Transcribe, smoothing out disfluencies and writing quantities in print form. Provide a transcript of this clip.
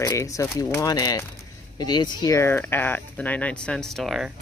So if you want it, it is here at the 99 cent store.